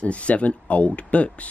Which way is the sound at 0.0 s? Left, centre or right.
Left.